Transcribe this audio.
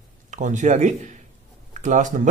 कौन सी आ गई? Class number.